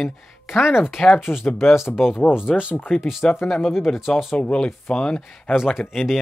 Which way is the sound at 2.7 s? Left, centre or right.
Left.